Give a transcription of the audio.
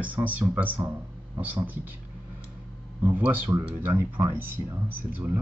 Si on passe en centiques, on voit sur le dernier point ici, là, cette zone-là.